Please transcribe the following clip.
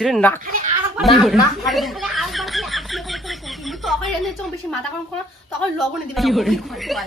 নাক। খালি আরেকবার, খালি আরেকবার খালি আসলে খালি মুই তরকারি রান্ধির যখন বেশি মাথা গরম করো, তখন লবণ দিবে না।